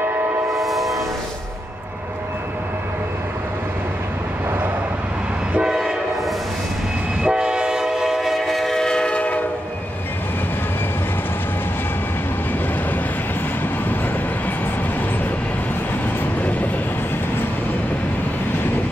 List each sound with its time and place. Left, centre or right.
0.5 s train: centre
5.5 s train: centre; by 9.4 s left